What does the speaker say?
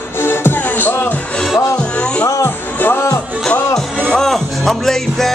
I'm laid back.